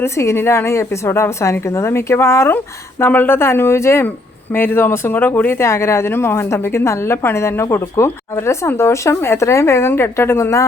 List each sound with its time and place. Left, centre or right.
0.0 s a woman's voice: left
3.1 s speech: left
4.5 s speech: left
5.6 s a woman's voice: left